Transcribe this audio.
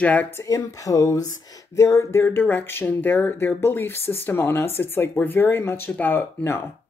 Impose their direction, their belief system on us. It's like we're very much about no.